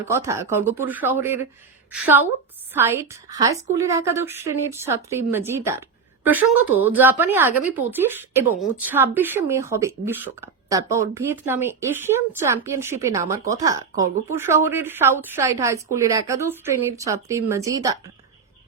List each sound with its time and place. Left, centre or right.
0.1 s a woman's voice: centre